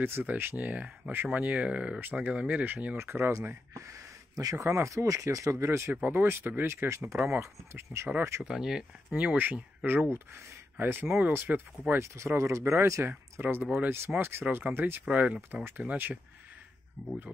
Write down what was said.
Шприцы точнее. В общем, они штангенном меряешь, они немножко разные. В общем, хана втулочки, если вот берете себе под ось, то берите, конечно, на промах, потому что на шарах что-то они не очень живут. А если новый велосипед покупаете, то сразу разбирайте, сразу добавляйте смазки, сразу контрите правильно, потому что иначе будет вот.